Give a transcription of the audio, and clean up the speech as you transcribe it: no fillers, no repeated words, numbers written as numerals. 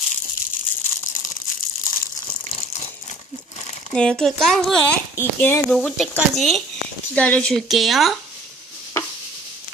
네, 이렇게 깐 후에 이게 녹을 때까지 기다려줄게요.